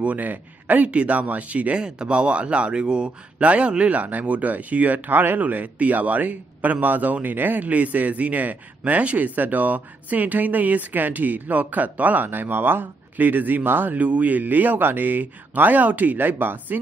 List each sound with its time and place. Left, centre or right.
0.0 s speech: right
0.8 s a man's voice: right
1.8 s a man's voice: right
5.1 s speech: right
5.4 s speech: right
13.9 s speech: right